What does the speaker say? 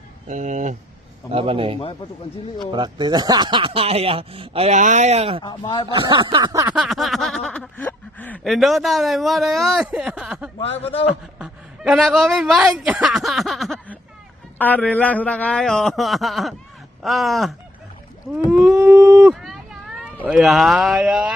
Eh, apa nih? May pa to kan chili oh. Practice. Ay, ay, ay. Ah, may pa to. Indota na mo na yun. May pa to. Kana ko may bike. Ah, relax na kayo. Ah. Ay, ay, ay.